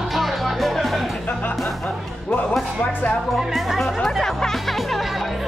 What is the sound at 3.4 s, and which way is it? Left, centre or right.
Speech, centre.